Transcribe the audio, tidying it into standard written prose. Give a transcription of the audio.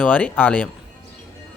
వారి ఆలయం.